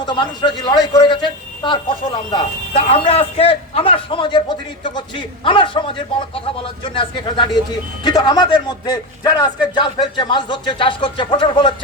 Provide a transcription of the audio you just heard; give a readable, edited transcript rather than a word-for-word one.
মতো মানুষরা যে লড়াই করে গেছেন তার ফসল আমরা। তা আমরা আজকে আমার সমাজের প্রতিনিধিত্ব করছি, আমার সমাজের কথা বলার জন্য আজকে এখানে দাঁড়িয়েছি। কিন্তু আমাদের মধ্যে যারা আজকে জাল ফেলছে, মাছ ধরছে, চাষ করছে, ফসল ফলাচ্ছে।